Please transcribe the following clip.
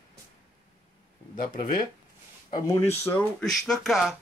Dá pra ver? A munição está cá.